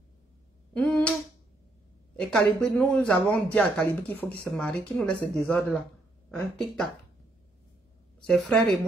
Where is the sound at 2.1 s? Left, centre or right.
Centre.